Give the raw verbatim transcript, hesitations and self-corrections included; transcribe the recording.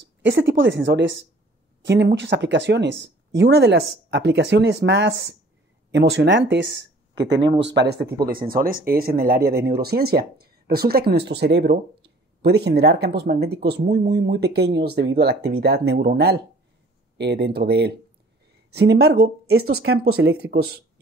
Este tipo de sensores tiene muchas aplicaciones y una de las aplicaciones más emocionantes que tenemos para este tipo de sensores es en el área de neurociencia. Resulta que nuestro cerebro puede generar campos magnéticos muy, muy, muy pequeños debido a la actividad neuronal eh, dentro de él. Sin embargo, estos campos eléctricos